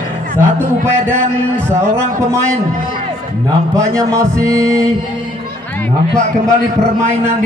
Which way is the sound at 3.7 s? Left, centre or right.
Centre.